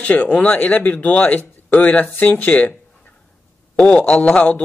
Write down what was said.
Ki, ona elə bir dua öyrətsin ki, o Allaha o